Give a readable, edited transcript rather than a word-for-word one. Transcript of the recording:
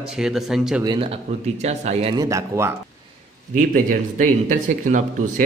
छेदसंच when आकृतीच्या साहाय्याने दाखवा. Represents the intersection of two.